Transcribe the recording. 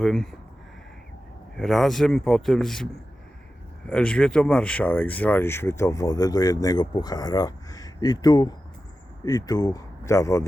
Razem potem z Elżbietą Marszałek zlaliśmy tą wodę do jednego puchara. I tu, i tu ta woda.